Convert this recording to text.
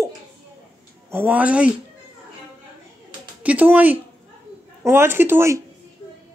आवाज आई, कित्थों आई आवाज, कित्थों आई?